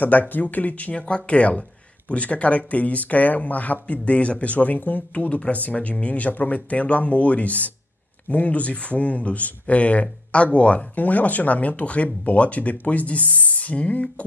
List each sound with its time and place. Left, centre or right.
0.0 s speech: left